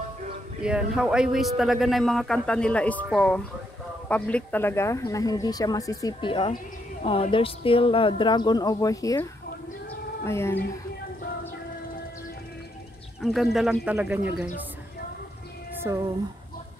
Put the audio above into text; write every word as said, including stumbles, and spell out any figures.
Yan, how I wish talaga na yung mga kanta nila is for public talaga, na hindi siya masi-C P R. Oh, there's still a dragon over here. Ayan. Ang ganda lang talaga niya, guys. So,